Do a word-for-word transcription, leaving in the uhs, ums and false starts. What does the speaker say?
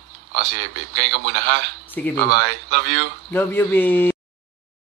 Ah, sige, babe. Kain ka muna, ha? Sige, babe. Bye-bye. Love you. Love you, babe.